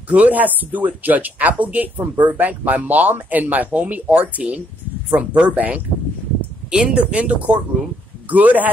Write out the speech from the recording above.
Good has to do with Judge Applegate from Burbank, my mom and my homie Artine from Burbank, in the courtroom. Good has